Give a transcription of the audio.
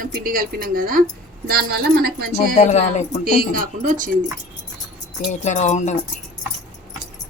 పిండి కలిపినాం కదా, దానివల్ల మనకు మంచిగా ముద్దలు కాలేకుండా ఏం కాకుండా వచ్చింది. ఇట్లా రౌండ్గా.